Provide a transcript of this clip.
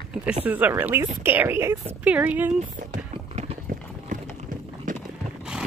This is a really scary experience.